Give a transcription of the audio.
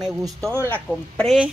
Me gustó, la compré.